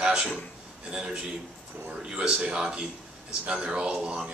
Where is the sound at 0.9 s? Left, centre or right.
Centre.